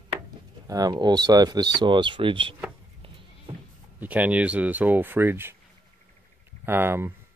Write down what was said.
Also for this size fridge, you can use it as all fridge.